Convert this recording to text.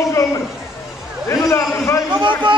Komen. Inderdaad, de 85.